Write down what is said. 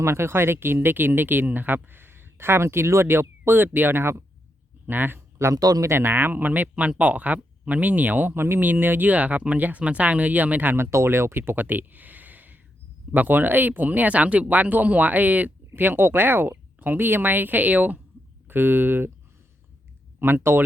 มันค่อยๆได้กินได้กินได้กินนะครับ ถ้ามันกินรวดเดียวปืดเดียวนะครับ นะลำต้นมีแต่น้ำมันไม่มันเปาะครับ มันไม่เหนียวมันไม่มีเนื้อเยื่อครับ มันสร้างเนื้อเยื่อไม่ทันมันโตเร็วผิดปกติ บางคนเอ้ยผมเนี่ย30 วันท่วมหัวไอ้เพียงอกแล้ว ของพี่ทำไมแค่เอว คือ มันโต